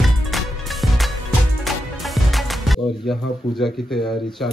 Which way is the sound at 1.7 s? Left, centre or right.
Centre.